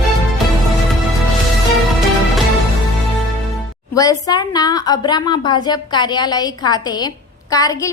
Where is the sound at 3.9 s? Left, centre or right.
Centre.